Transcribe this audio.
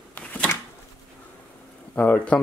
It comes